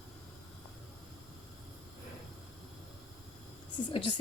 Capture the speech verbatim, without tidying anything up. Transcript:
Siz acı